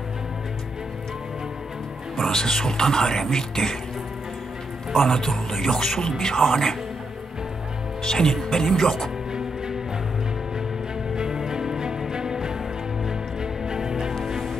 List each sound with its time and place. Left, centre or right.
2.2 s speech: centre
5.0 s speech: centre
8.0 s speech: centre
11.1 s music: right